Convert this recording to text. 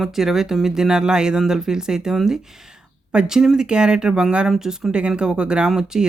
వచ్చి 29 దినార్ల 500 ఫీల్స్ అయితే ఉంది. 18 క్యారెట్ బంగారం చూసుకుంటే కనుక ఒక గ్రామ్ వచ్చి.